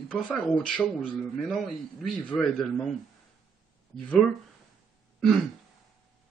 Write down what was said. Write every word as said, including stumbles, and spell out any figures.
Il pourrait faire autre chose, là. Mais non, il- lui, il veut aider le monde. Il veut.